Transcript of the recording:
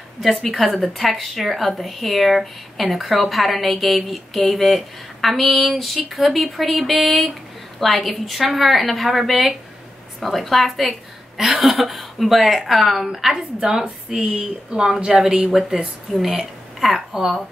just because of the texture of the hair and the curl pattern they gave it. I mean, she could be pretty big. Like, if you trim her and have her big, it smells like plastic. But I just don't see longevity with this unit at all.